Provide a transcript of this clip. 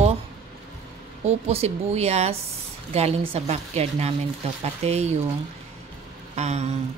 Upo, sibuyas, galing sa backyard namin to. Pati yung